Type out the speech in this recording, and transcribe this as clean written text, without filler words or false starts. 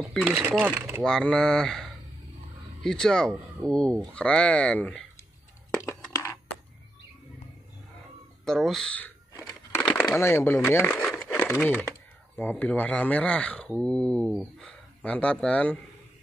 Mobil sport warna hijau. Keren. Terus mana yang belum ya? Ini mobil warna merah. Mantap kan?